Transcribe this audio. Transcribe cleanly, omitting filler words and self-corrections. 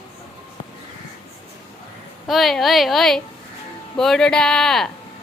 ఓయ్ ఓయ్ ఓయ్ బోడుడా.